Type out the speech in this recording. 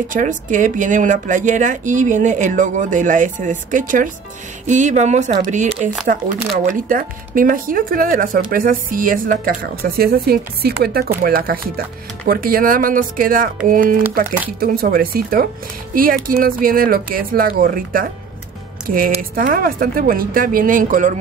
Skechers, que viene una playera y viene el logo de la S de Skechers. Y vamos a abrir esta última bolita. Me imagino que una de las sorpresas sí es la caja, o sea, si es así, sí cuenta como la cajita, porque ya nada más nos queda un paquetito, un sobrecito. Y aquí nos viene lo que es la gorrita, que está bastante bonita, viene en color